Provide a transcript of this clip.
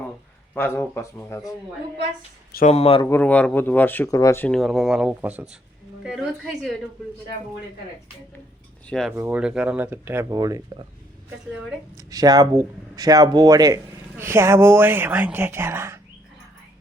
माझा उपास मग आज. उपास. सोमवार, गुरुवार, बुधवार, शुक्रवार, शनिवार मग मला उपासच. ते रोज खायची होय ढोकळी? शाबू वडे करायचे काय तुला? शाबू वडे करा नाही तर टॅब वडे करा. कसले वडे? शाबू, शाबू वडे, शाबू वडे म्हणजे त्याला.